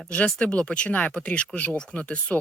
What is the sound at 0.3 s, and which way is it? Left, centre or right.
Speech, left.